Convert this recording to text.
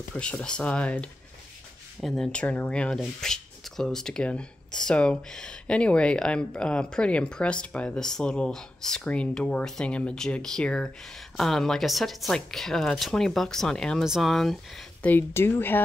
Push it aside and then turn around and it's closed again. So anyway, I'm pretty impressed by this little screen door thingamajig here. Like I said, it's like 20 bucks on Amazon. They do have